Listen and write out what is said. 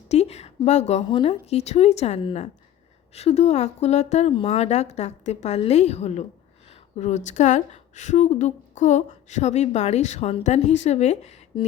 বা গহনা কিছুই চান না, শুধু আকুলতার মা ডাক ডাকতে পারলেই হলো। রোজকার সুখ দুঃখ সবই বাড়ির সন্তান হিসেবে।